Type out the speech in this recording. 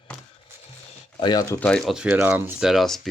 A ja tutaj otwieram teraz.